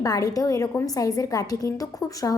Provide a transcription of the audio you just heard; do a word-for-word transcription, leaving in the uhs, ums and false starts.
বাড়িতেও এরকম সাইজের কাঠি কিন্তু খুব সহজ।